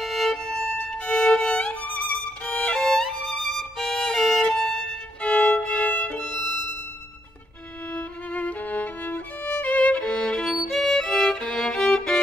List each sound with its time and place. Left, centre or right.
0.0 s violin: centre
0.5 s violin: centre
2.8 s violin: centre
5.2 s violin: left
7.9 s violin: left
10.0 s music: centre